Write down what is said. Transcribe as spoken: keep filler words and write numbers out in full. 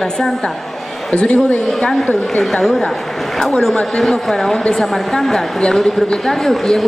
Santa. Es un hijo de Encanto Encantadora. Abuelo materno Faraón de Samarcanda, criador y propietario Diego.